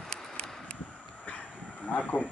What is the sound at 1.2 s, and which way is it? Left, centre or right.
Dog, left.